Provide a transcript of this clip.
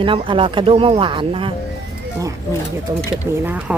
น้ำอะโวคาโดเมื่อวานนะคะ เนี่ยอยู่ตรงจุดนี้นะ